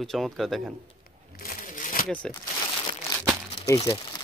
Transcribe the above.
চমৎকার দেখেন, ঠিক আছে। এই যে।